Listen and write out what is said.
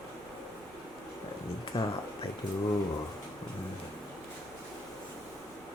อันนี้ก็ไปดู